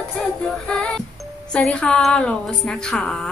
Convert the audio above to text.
สวัสดีค่ะโรสนะคะ